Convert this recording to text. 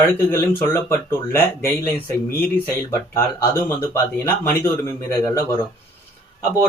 வழக்குகளிலும் சொல்லப்பட்டுள்ள கைட்லைன்ஸை மீறி செயல்பட்டால் அதுவும் வந்து பார்த்தீங்கன்னா மனித உரிமை மீறல்களில் வரும். அப்போ.